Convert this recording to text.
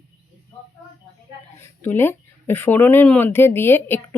তুলে ওই ফোড়নের মধ্যে দিয়ে একটু।